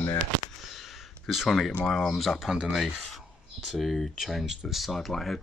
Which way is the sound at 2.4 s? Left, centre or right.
Centre.